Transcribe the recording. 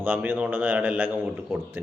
മൂകാംബിക കൊണ്ടുവന്ന് അയാളുടെ എല്ലാവർക്കും വീട്ടിൽ കൊടുത്തിന്.